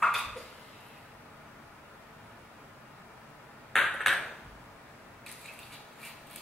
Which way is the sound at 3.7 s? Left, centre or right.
Centre.